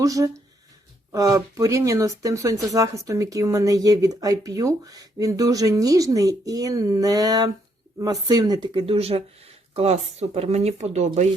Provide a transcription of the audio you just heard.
Дуже порівняно з тим сонцезахистом, який у мене є від IPU, він дуже ніжний і не масивний, такий дуже клас, супер, мені подобається.